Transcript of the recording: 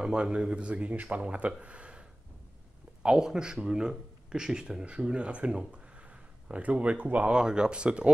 Immer eine gewisse Gegenspannung hatte. Auch eine schöne Geschichte, eine schöne Erfindung. Ich glaube, bei Kuwahara gab es das auch.